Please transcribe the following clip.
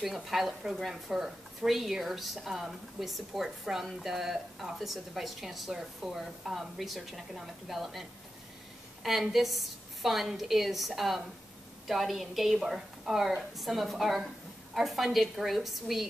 Doing a pilot program for 3 years with support from the Office of the Vice Chancellor for Research and Economic Development. And this fund is Dottie and Gaber are some of our funded groups. We